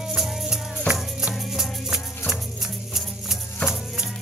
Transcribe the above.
(no speech)